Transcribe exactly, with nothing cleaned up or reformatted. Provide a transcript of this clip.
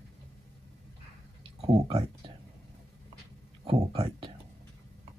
こう書いて、こう書いて。